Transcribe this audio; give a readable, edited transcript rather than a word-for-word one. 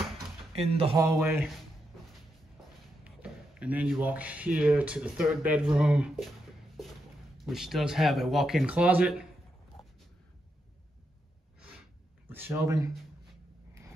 in the hallway. And then you walk here to the third bedroom, which does have a walk-in closet with shelving.